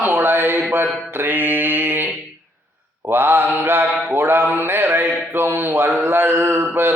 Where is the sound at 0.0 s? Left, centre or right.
Right.